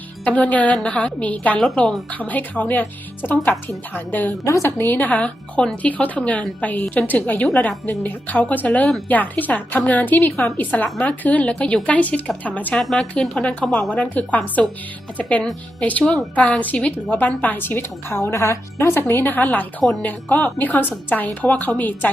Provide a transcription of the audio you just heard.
จำนวนงานนะคะมีการลดลงทำให้เขาเนี่ยจะต้องกลับถิ่นฐานเดิม นอกจากนี้นะคะ คนที่เขาทำงานไปจนถึงอายุระดับหนึ่งเนี่ยเขาก็จะเริ่มอยากที่จะทำงานที่มีความอิสระมากขึ้น แล้วก็อยู่ใกล้ชิดกับธรรมชาติมากขึ้น เพราะนั้นเขามองว่านั่นคือความสุข อาจจะเป็นในช่วงกลางชีวิตหรือว่าบั้นปลายชีวิตของเขานะคะ นอกจากนี้นะคะหลายคนเนี่ยก็มีความสนใจ เพราะว่าเขามีใจ